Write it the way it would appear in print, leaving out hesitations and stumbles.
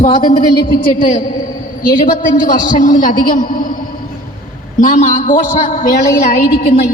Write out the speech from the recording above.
സ്വാതന്ത്ര്യം ലഭിച്ചിട്ട് 75 വർഷങ്ങളിലധികം നാം ആഘോഷവേളയിലായിരിക്കുന്ന.